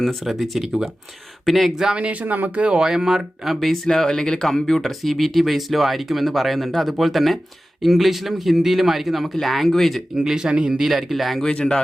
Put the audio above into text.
ശ്രദ്ധിച്ചിരിക്കുക. പിന്നെ എക്സാമിനേഷൻ നമുക്ക് OMR ബേസിലോ അല്ലെങ്കിൽ കമ്പ്യൂട്ടർ CBT ബേസിലോ ആയിരിക്കുമെന്ന് പറയുന്നുണ്ട്. അതുപോലെ തന്നെ ഇംഗ്ലീഷിലും ഹിന്ദിയിലുമായിരിക്കും നമുക്ക് language, English and ഹിന്ദിയിലായിരിക്കും language.